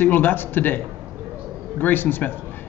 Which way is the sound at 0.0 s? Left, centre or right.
Left.